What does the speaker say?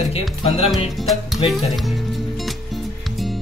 करके 15 मिनट तक वेट करेंगे।